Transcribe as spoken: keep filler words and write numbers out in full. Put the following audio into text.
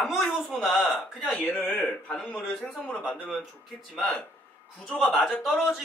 아무 효소나 그냥 얘를 반응물을 생성물을 만들면 좋겠지만 구조가 맞아 떨어지고.